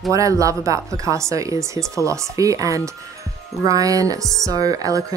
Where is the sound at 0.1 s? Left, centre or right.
Right.